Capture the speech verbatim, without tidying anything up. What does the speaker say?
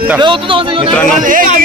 मित्रांनो.